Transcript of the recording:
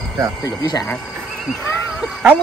Sao? Tôi dục với sàn hả? Không.